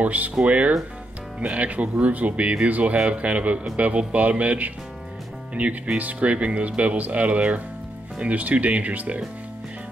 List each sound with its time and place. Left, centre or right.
0.0 s speech: right